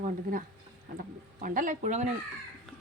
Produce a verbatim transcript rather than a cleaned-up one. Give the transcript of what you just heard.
പണ്ടിങ്ങനെ കണ്ടിട്ടുണ്ട്. പണ്ടല്ല, ഇപ്പോഴും അങ്ങനെ.